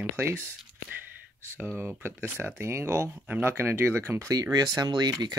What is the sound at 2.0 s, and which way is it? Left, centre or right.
Speech, right.